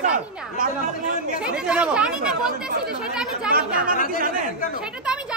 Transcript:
জানি না, সেটা আমি জানি না, বলতেছি যে সেটা আমি জানি না, সেটা তো আমি।